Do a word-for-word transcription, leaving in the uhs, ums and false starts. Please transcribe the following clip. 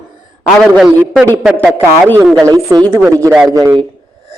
அவர்கள் இப்படிப்பட்ட காரியங்களை செய்து வருகிறார்கள்.